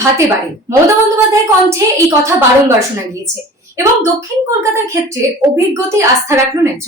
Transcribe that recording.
ভাতে বাড়ে। মমতা বন্দ্যোপাধ্যায়ের কণ্ঠে এই কথা বারংবার শোনা গিয়েছে এবং দক্ষিণ কলকাতার ক্ষেত্রে অভিজ্ঞতায় আস্থা রাখলো নেতৃত্ব।